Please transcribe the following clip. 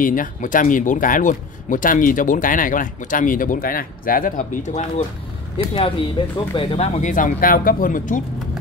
Nhá, 100.000 bốn cái luôn, 100.000 cho bốn cái này các bác này, 100.000 cho bốn cái này, giá rất hợp lý cho các bác luôn. Tiếp theo thì bên shop về cho bác một cái dòng cao cấp hơn một chút.